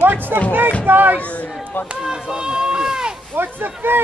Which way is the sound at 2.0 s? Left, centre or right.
Centre.